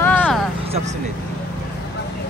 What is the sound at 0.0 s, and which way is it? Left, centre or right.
Vehicle, centre.